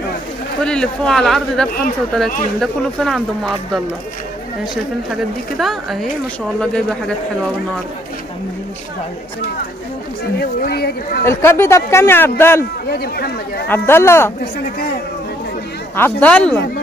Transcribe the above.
كل اللي فوق على العرض ده ب35. ده كله فين؟ عند ام عبد الله. يعني شايفين الحاجات دي كده اهي، ما شاء الله جايبه حاجات حلوة قوي النهارده. الكب ده بكام يا عبد الله؟ يا دي محمد يا عبد الله، عبد الله.